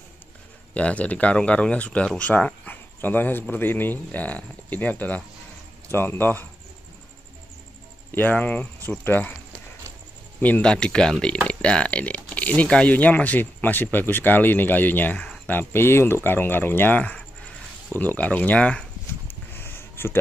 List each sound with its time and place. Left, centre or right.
0.7 s speech: centre
8.1 s speech: left
10.4 s speech: left
10.7 s speech: centre
19.5 s a sound: left